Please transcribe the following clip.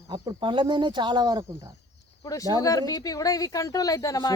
అప్పుడు పండ్ల మీదనే చాలా వరకు ఉంటారు. ఇప్పుడు షుగర్, బీపీ కూడా ఇవి కంట్రోల్ అవుతుంది అన్నమాట.